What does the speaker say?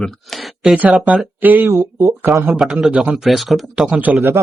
এছাড়া আপনার এই ক্রাউন হোল বাটনটা যখন প্রেস করবেন তখন চলে যাবে।